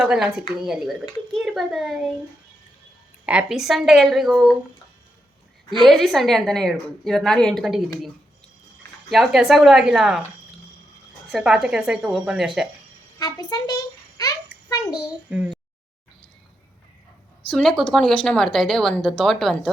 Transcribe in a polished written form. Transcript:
ನಾನು ಸಿಗ್ತೀನಿ. ಅಲ್ಲಿವರೆಗೂ take care, bye bye. Happy Sunday ಎಲ್ರಿಗೂ. ಲೇಜಿ ಸಂಡೇ ಅಂತಲೇ ಹೇಳ್ಬೋದು. ಇವತ್ತು ನಾನು 8 ಗಂಟೆಗೆ ಇದ್ದಿದ್ದೀನಿ. ಯಾವ ಕೆಲಸಗಳು ಆಗಿಲ್ಲ. ಸ್ವಲ್ಪ ಆಚೆ ಕೆಲಸ ಇತ್ತು, ಹೋಗಿ ಬಂದೆ ಅಷ್ಟೇ. Happy Sunday and fun day. ಸುಮ್ಮನೆ ಕೂತ್ಕೊಂಡು ಯೋಚನೆ ಮಾಡ್ತಾ ಇದ್ದೆ, ಒಂದು ಥಾಟ್ ಬಂತು.